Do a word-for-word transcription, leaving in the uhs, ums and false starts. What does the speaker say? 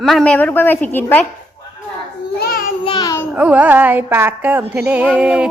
มาแม่มาลูกไปแม่สิกินไป โอ้ยปากเกิมเทเด้.